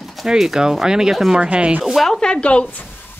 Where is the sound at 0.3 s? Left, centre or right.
Centre.